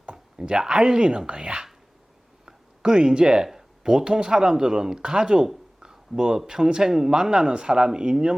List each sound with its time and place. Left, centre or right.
0.3 s speech: right
2.8 s speech: right
5.5 s a sound: centre
6.3 s speech: centre